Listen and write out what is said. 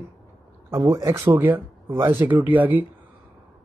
अब वो एक्स हो गया, वाई सिक्योरिटी आ गई।